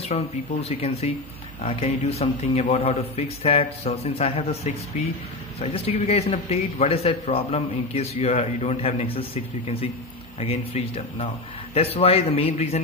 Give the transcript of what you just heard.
From people, so you can see, can you do something about how to fix that? So since I have the 6P, so I just to give you guys an update, what is that problem in case you don't have Nexus 6, you can see again freezed up now. That's why the main reason.